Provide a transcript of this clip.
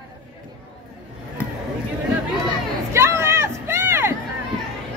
Go ass.